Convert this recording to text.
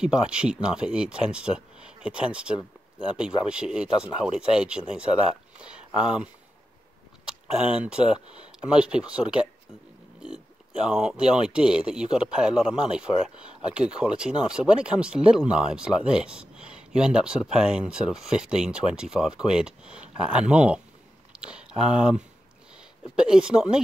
You buy a cheap knife, it tends to be rubbish. It doesn't hold its edge and things like that. And most people sort of get the idea that you've got to pay a lot of money for a good quality knife. So when it comes to little knives like this, you end up sort of paying sort of 15, 25 quid and more. But it's not needed.